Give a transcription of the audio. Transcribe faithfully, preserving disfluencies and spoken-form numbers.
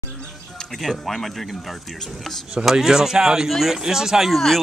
Again, why am I drinking dark beers with this? So how you gentle? This is how, you re- this is how you really.